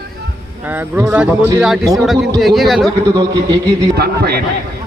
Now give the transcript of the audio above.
গ্রহরাজ মন্দির আরটিসি ওরা কিন্তু এগিয়ে গেল। কিন্তু দলকে এগিয়ে দিয়ে ডান পায়ের।